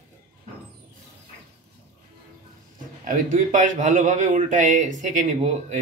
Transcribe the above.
আমি দুই পাশ ভালোভাবে উল্টায় সেকে নিব।